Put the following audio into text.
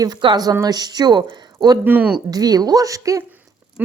Вказано, що 1-2 ложки.